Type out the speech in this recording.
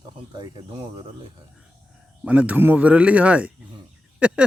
তখন তাই খাই, ধুমো বেরোলেই হয়। মানে ধুমো বেরোলেই হয়। হুম।